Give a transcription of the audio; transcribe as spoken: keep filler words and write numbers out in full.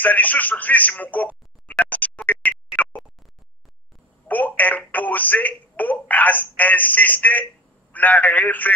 Lisusu fils Mukoko, bo impose, bo insiste na.